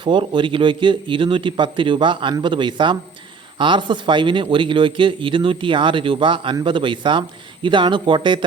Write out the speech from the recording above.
4 ഒരു കിലോയ്ക്ക് 210 രൂപ 50 പൈസ. RSS 5-ന് ഒരു കിലോയ്ക്ക് 206 രൂപ 50 പൈസ. ഇതാണ് കോട്ടയത്തെ.